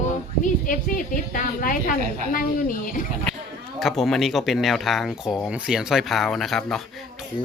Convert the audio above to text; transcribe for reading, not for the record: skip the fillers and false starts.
มี FC ติดตามหลายท่านนั่งอยู่นี่ ครับผมอันนี้ก็เป็นแนวทางของเซียนสร้อยพร้าวนะครับเนาะ